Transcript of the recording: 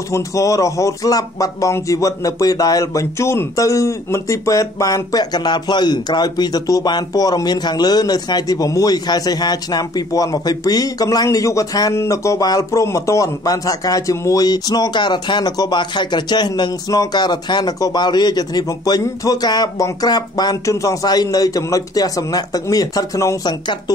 ធ្ងន់ធ្ងររហូតស្លាប់បាត់បង់ជីវិតនៅពេលដែលបញ្ជូនទៅមន្ទីរពេទ្យបានពាក់កណ្ដាលផ្លូវ។ ក្រោយពីទទួលបានព័ត៌មានខាងលើនៅថ្ងៃទី6ខែសីហាឆ្នាំ2022 កម្លាំងនាយកដ្ឋាននគរបាលព្រហ្មទណ្ឌបានសហការជាមួយស្នងការដ្ឋាននគរបាលខេត្តក្រចេះនិងស្នងការដ្ឋាននគរបាលរាជធានីភ្នំពេញធ្វើការបង្ក្រាបបានជនសង្ស័យនៅចំណុចផ្ទះសំណាក់ទឹកមាសស្ថិតក្នុងសង្កាត់។